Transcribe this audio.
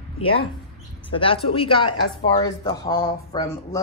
Yeah, so that's what we got as far as the haul from